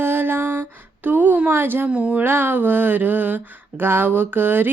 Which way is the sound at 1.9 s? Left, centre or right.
Right.